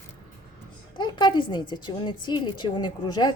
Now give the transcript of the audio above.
Та яка різниця, чи вони цілі, чи вони кружечками.